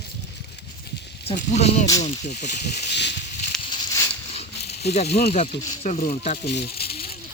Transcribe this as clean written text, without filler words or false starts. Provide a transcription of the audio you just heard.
चल पुढं नाही रोहन, ते पटकन पूजा घेऊन जातो. चल रोहन, टाकून ये.